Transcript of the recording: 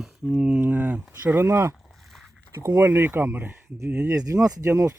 Ширина тюкувальної камери. Є 12,90.